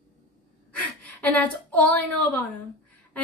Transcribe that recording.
And that's all I know about him.